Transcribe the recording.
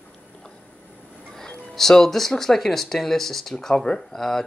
So this looks like, you know, stainless steel cover.